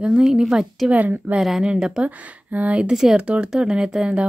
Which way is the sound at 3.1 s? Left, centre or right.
Right.